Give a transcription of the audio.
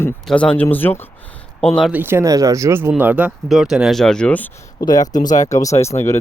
Kazancımız yok. Onlarda 2 enerji harcıyoruz. Bunlarda 4 enerji harcıyoruz. Bu da yaktığımız ayakkabı sayısına göre.